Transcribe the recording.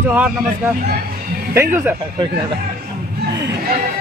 जोहार, नमस्कार। Thank you sir.